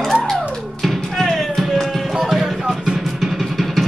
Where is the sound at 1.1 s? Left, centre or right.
Centre.